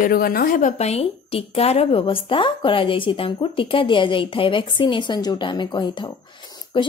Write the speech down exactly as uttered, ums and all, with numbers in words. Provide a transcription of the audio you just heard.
ରୋଗ ନ ହେବା ପାଇଁ ଟୀକାର ବ୍ୟବସ୍ଥା କରାଯାଇଛି, ତାଙ୍କୁ ଟୀକା ଦିଆଯାଇଥାଏ, ଭ୍ୟାକ୍ସିନେସନ୍ ଯେଉଁଟା ଆମେ କହିଥାଉ।